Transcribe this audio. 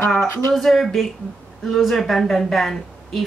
Loser, Big Loser, Ben Ben Ben.